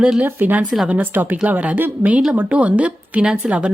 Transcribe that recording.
Financial awareness டாபிக்லாம் வராது. மெயினில் மட்டும் வந்து ஃபினான்சியல் அவேர்னஸ்.